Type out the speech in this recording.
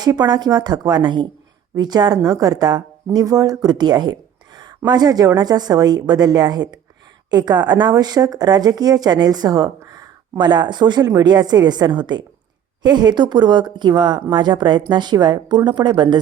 आळशीपणा किंवा थकवा नाही, विचार न करता निव्वळ कृती आहे. माझ्या जेवणाच्या सवयी बदलल्या आहेत. एका अनावश्यक राजकीय चॅनेलसह मला सोशल मीडियाचे व्यसन होते. हे हेतुपूर्वक किंवा माझ्या प्रयत्नाशिवाय पूर्णपणे बंद.